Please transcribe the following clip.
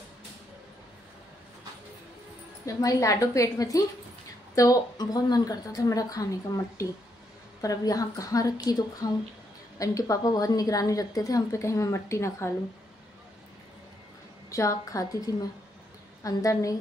जब हमारी लाडो पेट में थी तो बहुत मन करता था मेरा खाने का मट्टी, पर अब यहाँ कहाँ रखी तो खाऊं। इनके पापा बहुत निगरानी रखते थे हम पे, कहीं मैं मट्टी ना खा लूँ। चाक खाती थी मैं, अंदर नहीं।